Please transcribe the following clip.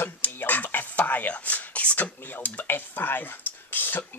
Cook me over a fire. Cook me over a fire. Cook.